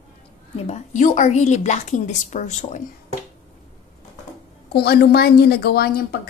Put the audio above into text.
Diba? You are really blocking this person. Kung ano man yung nagawa niyang